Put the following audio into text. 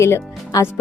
केलं. आज.